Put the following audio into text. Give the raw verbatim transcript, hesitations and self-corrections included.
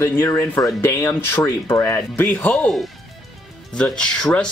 Then you're in for a damn treat, Brad. Behold, the